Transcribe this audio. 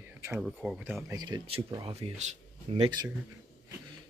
I'm trying to record without making it super obvious. Mixer.